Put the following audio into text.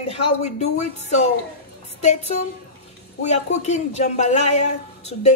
How we do it, so stay tuned. We are cooking jambalaya today.